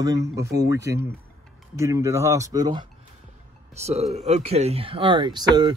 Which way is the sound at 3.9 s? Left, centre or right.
Right.